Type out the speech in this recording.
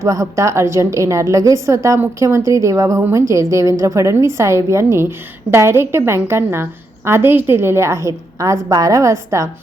हप्ता अर्जंट येणार. लगेच स्वतः मुख्यमंत्री देवाभाऊ म्हणजेच देवेंद्र फडणवीस साहेब यांनी डायरेक्ट बँकांना आदेश दिलेले आहेत. आज 12 वाजता.